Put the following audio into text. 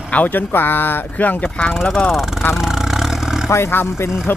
เอาจนกว่าเครื่องจะพังแล้วก็ ค่อยทำเป็นเทอร์